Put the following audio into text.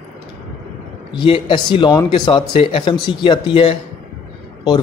ये एसिलॉन के साथ से FMC की आती है और।